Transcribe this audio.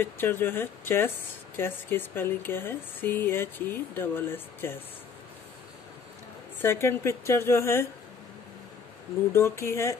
Picture जो है chess, chess की स्पेलिंग क्या है? CHESS, chess. Second picture जो है लूडो की है।